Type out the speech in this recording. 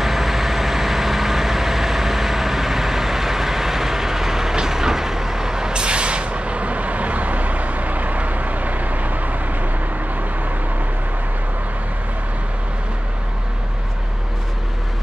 (no speech)